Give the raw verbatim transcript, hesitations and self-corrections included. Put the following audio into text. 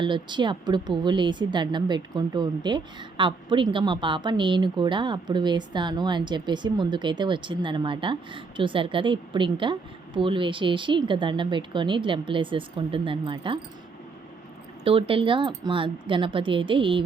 వాళ్ళు వచ్చి అప్పుడు పువ్వులు వేసి దండం పెట్టుకుంటూ ఉంటే అప్పుడు ఇంకా మా పాప నేను కూడా అప్పుడు వేస్తాను అని చెప్పేసి ముందుకైతే వచ్చిందనమాట. చూసారు కదా, ఇప్పుడు ఇంకా పూలు వేసేసి ఇంకా దండం పెట్టుకొని లెంపలు వేసేసుకుంటుంది అనమాట. టోటల్గా మా గణపతి అయితే ఈ.